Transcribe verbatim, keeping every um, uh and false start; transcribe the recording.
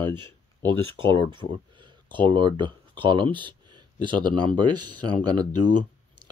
All these colored for colored columns. These are the numbers. So I'm gonna do.